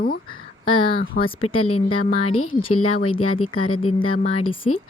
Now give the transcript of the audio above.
ಹಾಸ್ಪಿಟಲಿಂದ ಮಾಡಿ, ಜಿಲ್ಲಾ ವೈದ್ಯಾಧಿಕಾರದಿಂದ ಮಾಡಿಸಿ.